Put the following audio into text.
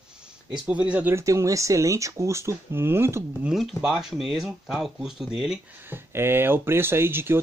Esse pulverizador ele tem um excelente custo, muito, muito baixo mesmo, tá? O custo dele. É o preço aí de que